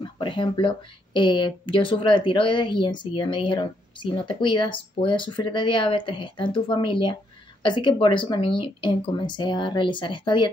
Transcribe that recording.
Por ejemplo, yo sufro de tiroides y enseguida me dijeron, si no te cuidas, puedes sufrir de diabetes, está en tu familia. Así que por eso también comencé a realizar esta dieta.